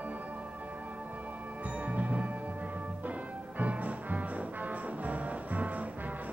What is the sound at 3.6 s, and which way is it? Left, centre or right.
Music, right.